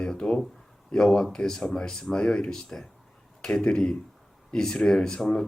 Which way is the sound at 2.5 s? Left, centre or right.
Centre.